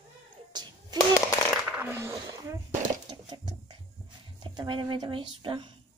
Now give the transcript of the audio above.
Теперь так, так, так. Так, давай, давай, давай сюда.